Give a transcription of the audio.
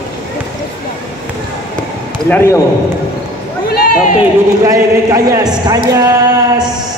Hilario. Okay, binigay kay Kanyas. Kanyas.